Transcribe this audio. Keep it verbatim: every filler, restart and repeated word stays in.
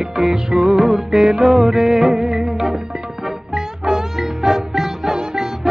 কি সুর পেল রে।